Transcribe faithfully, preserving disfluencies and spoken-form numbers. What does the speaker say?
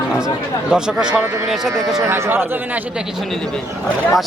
আচ্ছা, দর্শকরা সরজমিনে এসে দেখে শুনে হ্যাঁ, নিতে পারবে। সরজমিনে এসে দেখে শুনে নেবে। আচ্ছা, পাশে।